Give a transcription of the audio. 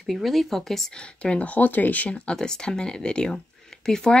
To be really focused during the whole duration of this 10-minute video. Before